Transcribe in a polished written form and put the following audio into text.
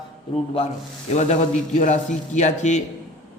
Root 12। এবার দেখো দ্বিতীয় রাশি কি আছে?